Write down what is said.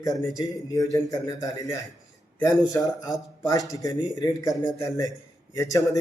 करण्याचे नियोजन करण्यात आलेले आहे. त्यानुसार आज 5 ठिकाणी रेड करण्यात आले आहे. याच्यामध्ये.